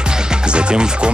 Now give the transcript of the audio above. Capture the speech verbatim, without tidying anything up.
Затем в комнату.